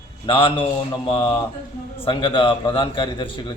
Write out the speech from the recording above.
ನಾನು ನಮ್ಮ ಸಂಘದ ಪ್ರಧಾನ ಕಾರ್ಯದರ್ಶಿಗಳು.